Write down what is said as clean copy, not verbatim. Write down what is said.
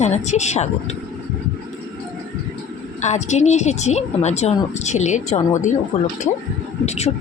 জানাচ্ছি স্বাগত। আজকে নিয়ে এসেছি আমার ছেলের জন্মদিন উপলক্ষে ছোট্ট।